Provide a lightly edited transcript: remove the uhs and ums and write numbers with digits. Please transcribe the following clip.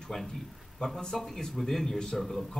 20. But when something is within your circle of